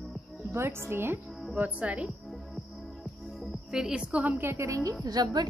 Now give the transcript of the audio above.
Birds लिए हैं बहुत सारे। फिर इसको हम क्या करेंगे, रबड़।